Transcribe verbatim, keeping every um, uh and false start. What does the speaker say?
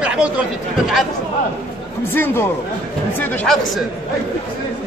خمسين دورو خمسين دورو شحال خسر؟